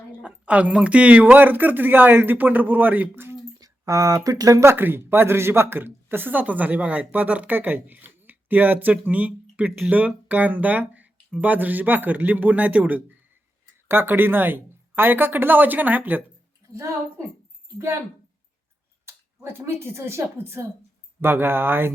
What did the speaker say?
मग ती वारीत करते ती काय ती पंढरपूर वारी, पिठलं आणि भाकरी, बाजरीची भाकर. तसंच आता झाले बघा. पदार्थ काय काय त्या चटणी, पिठलं, कांदा, बाजरीची भाकर, लिंबू नाही तेवढं, काकडी नाही. आहे काकडी लावायची का नाही आपल्यात? लाव बॅन मेथीचं, शेपूचं. बघा आहे.